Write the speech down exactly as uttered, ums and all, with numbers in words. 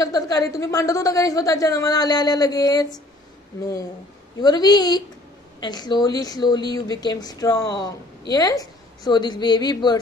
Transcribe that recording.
शकतात का रे? तुम्ही भांडत होता का रे स्वतःच्या जन्माला आल्या आल्या लगेच? No, you are weak and slowly slowly you became strong. Yes, so this baby bird.